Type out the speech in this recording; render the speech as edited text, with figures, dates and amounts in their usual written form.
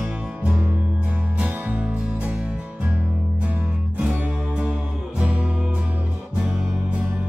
(no speech)